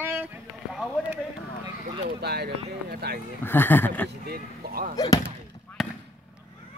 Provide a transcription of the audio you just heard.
Cũng cho một tay rồi cái tay cái bỏ.